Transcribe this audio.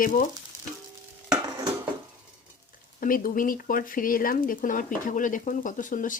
দেব। আমি 2 মিনিট পর ফিরে এলাম। দেখুন আমার পিঠাগুলো দেখুন কত সুন্দর।